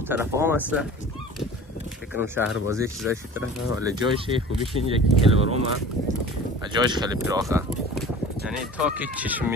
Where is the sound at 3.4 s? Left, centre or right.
Left.